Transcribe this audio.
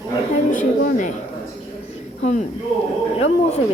해주시고, 네. 그럼 이런 모습이.